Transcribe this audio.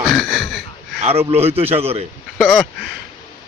আরব লোহিত সাগরে।